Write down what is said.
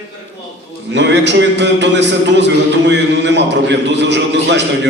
Ну, якщо він донесе дозвіл, я думаю, ну нема проблем. Дозвіл вже однозначно в нього.